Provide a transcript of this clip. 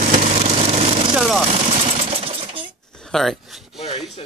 Shut it off. All right. Larry, he said.